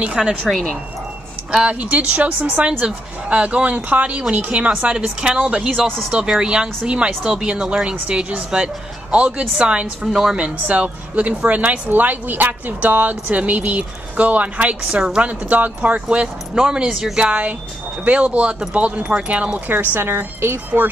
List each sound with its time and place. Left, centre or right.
0.0 s speech: centre
0.5 s speech: centre
1.7 s a woman's voice: right
19.7 s a woman's voice: right
20.3 s speech: right